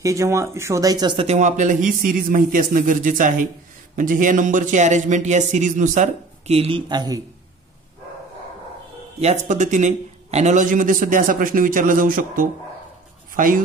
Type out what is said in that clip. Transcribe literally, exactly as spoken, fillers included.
हे जेव्हा शोधायचं असतं तेव्हा आपल्याला ही सिरीज माहिती असणं गरजेचं आहे. म्हणजे हे नंबरची अरेंजमेंट या सिरीजनुसार केली आहे. याच पद्धतीने ॲनॉलॉजीमध्ये सुद्धा असा प्रश्न विचारला जाऊ शकतो. फाईव्ह.